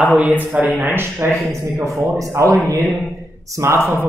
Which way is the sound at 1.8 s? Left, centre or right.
Right.